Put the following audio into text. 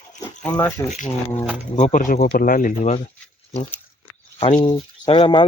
पूर्ण असे गोपरच्या गोपर लागलेली बघा. आणि सगळा माल.